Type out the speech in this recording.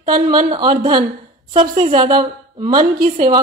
तन मन और धन, सबसे ज्यादा मन की सेवा।